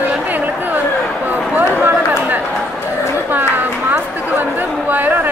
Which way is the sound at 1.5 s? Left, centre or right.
Right.